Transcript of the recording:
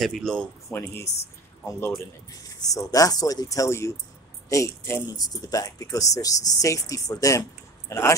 Heavy load when he's unloading it. So that's why they tell you, hey, 10 minutes to the back, because there's safety for them. And I